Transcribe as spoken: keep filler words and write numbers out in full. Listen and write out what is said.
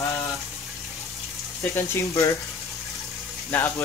Uh, second chamber na ako.